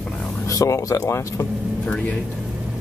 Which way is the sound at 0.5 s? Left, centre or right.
Left.